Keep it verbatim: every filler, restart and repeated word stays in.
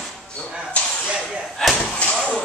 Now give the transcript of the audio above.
Ah, yeah, yeah.